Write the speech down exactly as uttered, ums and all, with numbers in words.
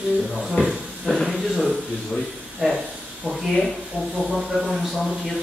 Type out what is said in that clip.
dezenove. dois mil e dezoito. dezoito? É, porque por, por conta da conjunção do Quito.